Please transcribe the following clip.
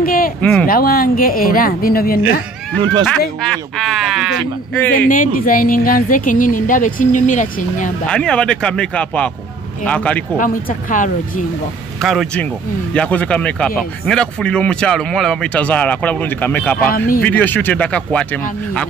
Sula wange, era bino byonna. Muntu asula ewuwo gwe. Nze nedesigninga nze kenyini, ndaba ekinyumira kyenyamba. Ani abadde ka makeup ako akaliko? Bamuyita Caro Jingo. Caro Jingo yakoze ka makeup. Yes. Ngenda kufunira omukyalo omuwala bamuyita Zahara, akola bulungi ka makeup. Amiina. Video shoot eddaka kwatemu. Amiina.